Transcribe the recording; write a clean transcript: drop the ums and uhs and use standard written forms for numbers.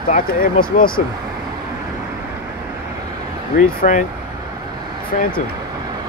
Dr. Amos Wilson, Reed Franton.